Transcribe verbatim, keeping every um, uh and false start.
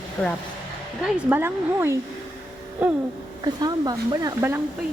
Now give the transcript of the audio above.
Crops. Guys, balanghoy. Oh, kasaba, bala, balanghoy.